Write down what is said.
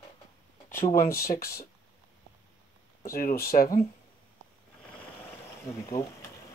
21607. There we go.